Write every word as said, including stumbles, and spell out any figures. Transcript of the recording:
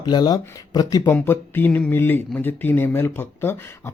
आपल्याला प्रतिपंप तीन मिली म्हणजे तीन एम एल फक्त.